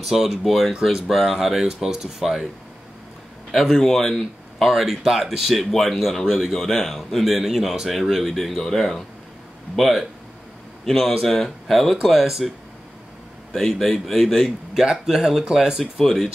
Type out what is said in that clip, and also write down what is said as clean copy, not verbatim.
Soulja Boy and Chris Brown, how they was supposed to fight. Everyone already thought the shit wasn't gonna really go down. And then, you know what I'm saying, it really didn't go down. But, you know what I'm saying, hella classic. They got the hella classic footage.